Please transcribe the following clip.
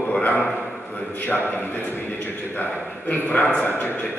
Doctorand și activitățile de cercetare. În Franța, cercetarea.